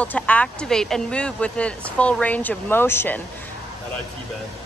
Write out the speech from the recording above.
To activate and move within its full range of motion. That IT band.